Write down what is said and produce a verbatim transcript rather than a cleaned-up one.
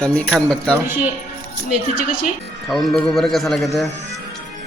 तर मी खान बघता. थोडीशी मेथीची कशी. खाऊन बघू बरं, कसा लागत आहे.